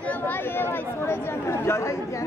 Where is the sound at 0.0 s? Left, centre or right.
Left.